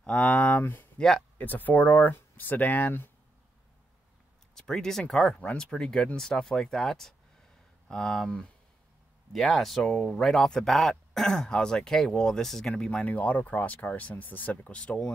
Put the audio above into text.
Yeah, it's a four-door sedan. It's a pretty decent car. Runs pretty good and stuff like that. Yeah, so right off the bat, I was like, hey, well, this is going to be my new autocross car since the Civic was stolen.